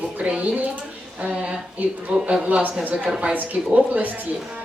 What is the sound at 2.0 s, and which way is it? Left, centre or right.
Speech, right.